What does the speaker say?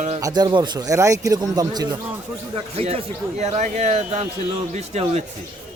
1200। এর আগে কিরকম দাম ছিল? এর আগে দাম ছিল 20 টাকা বেচছি।